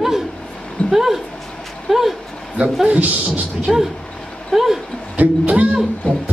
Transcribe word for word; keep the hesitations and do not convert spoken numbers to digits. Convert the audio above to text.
La puissance de Dieu détruit ton.